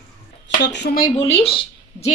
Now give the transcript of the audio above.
সব সময় বলিস যে।